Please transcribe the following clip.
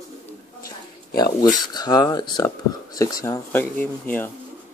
Ja, USK ist ab 6 Jahren freigegeben. Hier.